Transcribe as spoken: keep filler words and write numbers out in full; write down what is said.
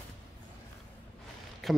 Coming